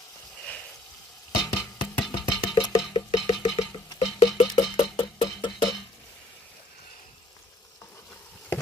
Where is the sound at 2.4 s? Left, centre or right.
Left.